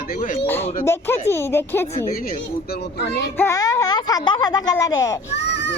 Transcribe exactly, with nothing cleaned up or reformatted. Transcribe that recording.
দেখবে বড় ওটা। দেখেছি দেখেছি। দেখেছি উদ্যার মতো। হ্যাঁ হ্যাঁ, সাদা সাদা কালারে।